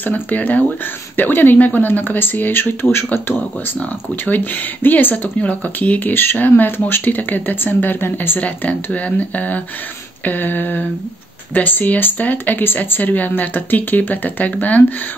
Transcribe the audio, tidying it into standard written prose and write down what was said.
Például, de ugyanígy megvan annak a veszélye is, hogy túl sokat dolgoznak. Úgyhogy vigyázzatok, nyulak, a kiégéssel, mert most titeket decemberben ez rettentően veszélyeztet, egész egyszerűen, mert a ti képletetekben